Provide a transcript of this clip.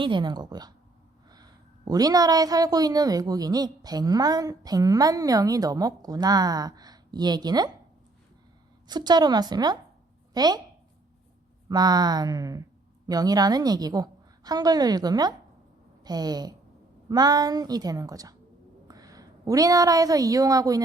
되는 거고요. 우리나라에 살고 있는 외국인이 100만 명이 넘었구나. 이 얘기는 숫자로만 쓰면 100만 명이라는 얘기고 한글로 읽으면 100만이 되는 거죠. 우리나라에서 이용하고 있는